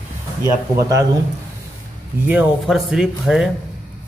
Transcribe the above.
ये आपको बता दूं, ये ऑफ़र सिर्फ है।